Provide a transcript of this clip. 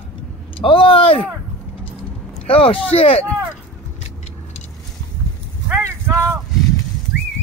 Hold on. Oh shit. There you go.